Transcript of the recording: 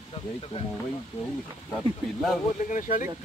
Y hay como 20 ahí, está pilado.